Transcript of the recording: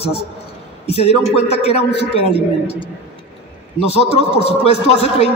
Y se dieron cuenta que era un superalimento. Nosotros, por supuesto, hace 30